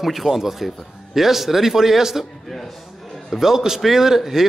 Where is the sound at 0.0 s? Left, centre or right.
Centre.